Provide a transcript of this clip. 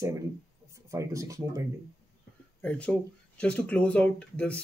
5 to 6 more pending. Right. So just to close out this